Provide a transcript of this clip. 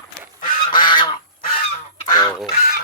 So,